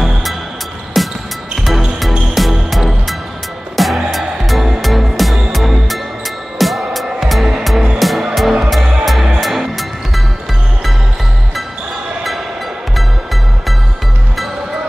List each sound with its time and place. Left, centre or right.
0.0 s music: centre
12.9 s music: centre